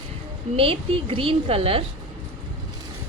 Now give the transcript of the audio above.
Methi green colour.